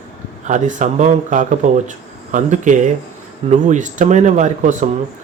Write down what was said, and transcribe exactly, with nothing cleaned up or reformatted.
అది సంభవం కాకపోవచ్చు. అందుకే నువ్వు ఇష్టమైన వారి కోసం.